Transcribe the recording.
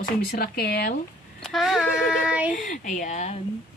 Si Miss Raquel. Hi! Ayan.